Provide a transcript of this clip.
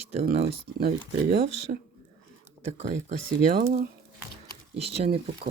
Вона ось навіть прив'явша, така якась в'яла і ще не показує.